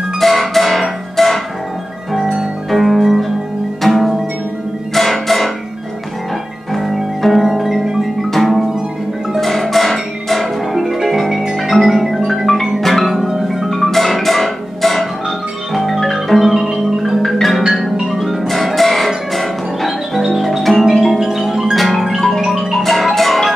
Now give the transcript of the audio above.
(no speech)